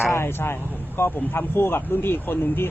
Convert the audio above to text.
ใช่ใช่ครับผมก็ผมทำคู่กับรุ่นพี่อีกคนหนึ่งที่